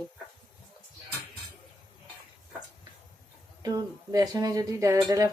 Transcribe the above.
একটু বেসনে যদি ডালা ডালা।